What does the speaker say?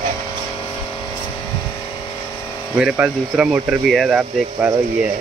मेरे पास दूसरा मोटर भी है, आप देख पा रहे हो ये है।